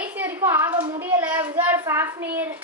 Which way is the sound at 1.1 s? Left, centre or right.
Centre.